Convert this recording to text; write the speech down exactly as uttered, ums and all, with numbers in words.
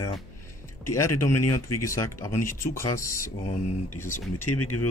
Die Erde dominiert, wie gesagt, aber nicht zu krass, und dieses Ometepe-Gewürz.